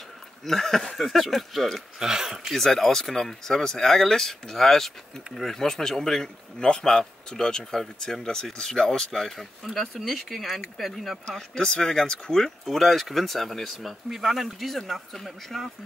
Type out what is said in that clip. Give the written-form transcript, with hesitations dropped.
Das ist schon toll. Ihr seid ausgenommen. Das war ein bisschen ärgerlich. Das heißt, ich muss mich unbedingt nochmal zu Deutschen qualifizieren, dass ich das wieder ausgleiche. Und dass du nicht gegen ein Berliner Paar spielst? Das wäre ganz cool. Oder ich gewinne es einfach nächstes Mal. Wie war denn diese Nacht so mit dem Schlafen?